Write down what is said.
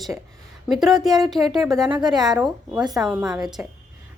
છે. મિત્રો, અત્યારે ઠેર ઠેર બધાના ઘરે આરઓ વસાવવામાં આવે છે.